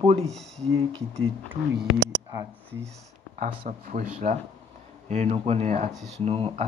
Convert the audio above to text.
Polisye ki te touye atis Asap Fresh la. E nou konnen atis nou.